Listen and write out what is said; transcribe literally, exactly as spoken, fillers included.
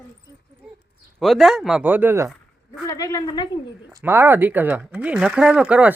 ભોદા માં ભોદો તો લુગડા દેગલા અંદર નાખીને દીધી. મારો દીકરો જો હજી નખરા તો કરવા.